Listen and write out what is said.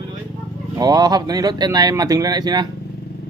อ๋อครับตอนนี้รถเอ็นไนมาถึงแล้วนะ FC นะ